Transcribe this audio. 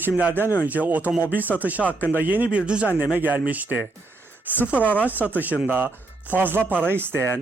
Seçimlerden önce otomobil satışı hakkında yeni bir düzenleme gelmişti. Sıfır araç satışında fazla para isteyen